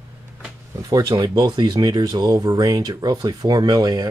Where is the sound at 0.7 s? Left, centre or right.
Right.